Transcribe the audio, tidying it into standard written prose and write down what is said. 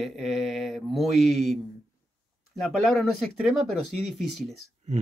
Muy, la palabra no es extrema, pero sí difíciles.